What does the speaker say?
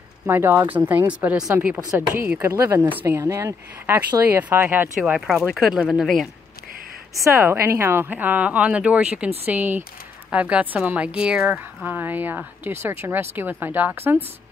my dogs and things, but as some people said, gee, you could live in this van. And actually, if I had to, I probably could live in the van. So anyhow, on the doors you can see I've got some of my gear. I do search and rescue with my dachshunds.